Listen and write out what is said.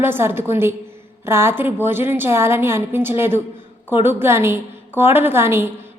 సర్దుకుంది. రాత్రి భోజనం చేయాలని అనిపించలేదు. కొడుకు కానీ కోడలు కానీ.